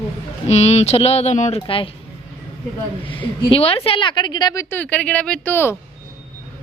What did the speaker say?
ಚಲೋ ಅದ ನೋಡ್ರಿ ಕಾಯಿ. ಈ ವರ್ಷ ಎಲ್ಲ ಆ ಕಡೆ ಗಿಡ ಬಿತ್ತು, ಈ ಕಡೆ ಗಿಡ ಬಿತ್ತು.